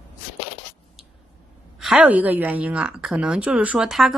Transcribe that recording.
还有一个原因啊，可能就是说他跟。